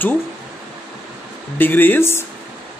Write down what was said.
2, degree is.